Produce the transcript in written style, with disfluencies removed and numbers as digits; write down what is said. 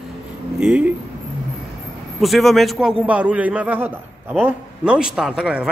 E possivelmente com algum barulho aí, mas vai rodar, tá bom? Não está, tá, galera?